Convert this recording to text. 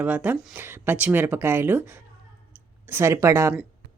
తర్వాత పచ్చిమిరపకాయలు, సరిపడా.